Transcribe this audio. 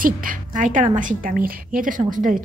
Ahí está la masita, mire. Y estas son cositas de